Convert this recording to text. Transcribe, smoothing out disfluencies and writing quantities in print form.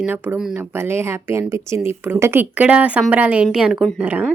చిన్నప్పుడు నాకు భలే హ్యాపీ అనిపించింది. ఇప్పుడు ఇంతకీ ఇక్కడ సంబరాలు ఏంటి అనుకుంటున్నారా?